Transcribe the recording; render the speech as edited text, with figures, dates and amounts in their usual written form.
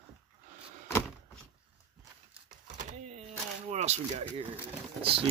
And what else we got here? Let's see.